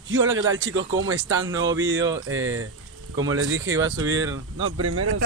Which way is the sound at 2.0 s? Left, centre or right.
Centre.